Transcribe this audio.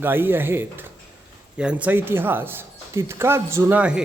गायी आहेत. यांचा इतिहास तितकाच जुना आहे.